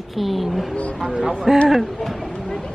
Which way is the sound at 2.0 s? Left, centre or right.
Centre.